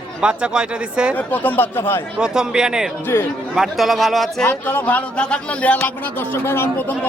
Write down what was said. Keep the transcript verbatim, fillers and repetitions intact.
বাচ্চা কয়টা দিছে? এই প্রথম বাচ্চা ভাই। প্রথম বিয়ানের। জি। বাটতলা ভালো আছে? বাচ্চারা ভালো না থাকলে লেয়া লাগবে না দর্শক ভাই, আর প্রথম।